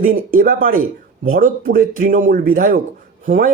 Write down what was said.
এদিন এ ব্যাপারে ভরতপুরের তৃণমূল বিধায়ক হুমায়ুন।